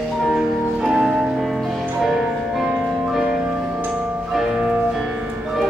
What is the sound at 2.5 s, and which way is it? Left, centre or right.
Music, centre.